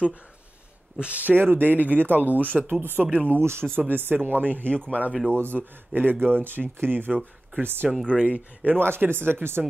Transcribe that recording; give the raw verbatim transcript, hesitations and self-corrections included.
O cheiro dele grita luxo, é tudo sobre luxo, sobre ser um homem rico, maravilhoso, elegante, incrível. Christian Grey. Eu não acho que ele seja Christian.